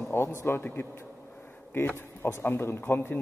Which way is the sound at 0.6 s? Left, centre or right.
Left.